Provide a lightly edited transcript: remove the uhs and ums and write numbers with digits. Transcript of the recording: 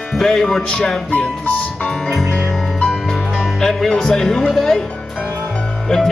They were champions. And we will say, who were they? And